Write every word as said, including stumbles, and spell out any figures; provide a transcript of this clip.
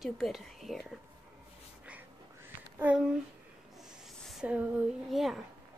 Stupid hair. Um, so yeah.